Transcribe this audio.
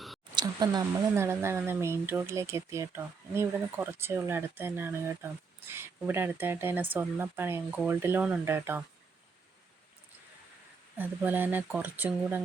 അപ്പം നമ്മൾ നടന്ന് നടന്ന് മെയിൻ റോഡിലേക്ക് എത്തി കേട്ടോ. ഇനി ഇവിടുന്ന് കുറച്ചേ ഉള്ളൂ, അടുത്ത് തന്നെയാണ് കേട്ടോ. ഇവിടെ അടുത്തായിട്ട് തന്നെ സ്വർണ്ണപ്പണയം ഗോൾഡ് ലോൺ ഉണ്ട് കേട്ടോ. അതുപോലെ തന്നെ കുറച്ചും കൂടെ.